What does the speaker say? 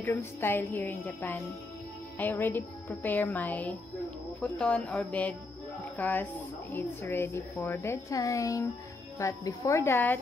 Bedroom style here in Japan. I already prepare my futon or bed because it's ready for bedtime. But before that,